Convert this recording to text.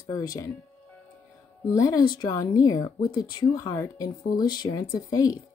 Version. Let us draw near with a true heart in full assurance of faith.